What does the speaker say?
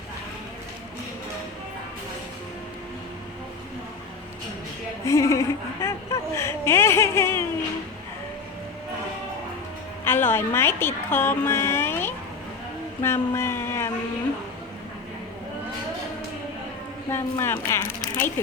อร่อยไหมติดคอไหม มามา มามาอ่ะให้ถึง